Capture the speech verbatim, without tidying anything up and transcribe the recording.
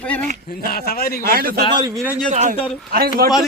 నా సవారీ ఆయన సఫారీ మీరేం చేసుకుంటారు? ఆయనకు.